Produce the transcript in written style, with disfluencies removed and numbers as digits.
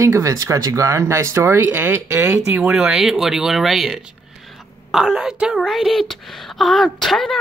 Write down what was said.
Think of it, Scratchy Garn. Nice story, eh? Eh? Do you want to write it? What do you want to write it? I like to write it on 10.